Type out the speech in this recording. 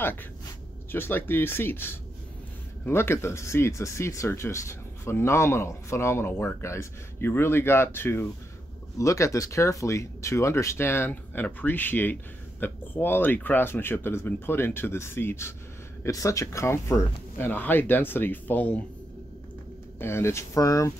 Just like the seats. And look at the seats. The seats are just phenomenal, phenomenal work, guys. You really got to look at this carefully to understand and appreciate the quality craftsmanship that has been put into the seats. It's such a comfort and a high density foam, and it's firm.